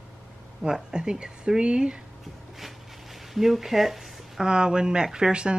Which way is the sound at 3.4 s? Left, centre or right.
Centre.